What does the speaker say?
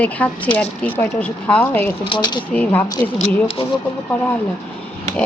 খাচ্ছি আর কি, কয়টা ওষুধ খাওয়া হয়ে গেছে। বলতেছি, ভাবতেছি ভিডিও করবো করবো, করা হয় না।